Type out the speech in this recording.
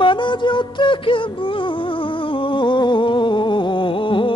Yo te.